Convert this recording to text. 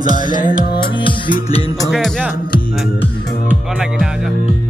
Dài lẻ loi viết lên. Ok em nhá. Ngon lành cái nào chưa?